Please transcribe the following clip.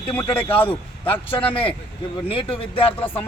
ముట్టడి కాదు, తక్షణమే నీటు విద్యార్థుల.